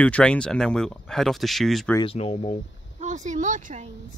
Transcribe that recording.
Two trains, and then we'll head off to Shrewsbury as normal. I want to see more trains.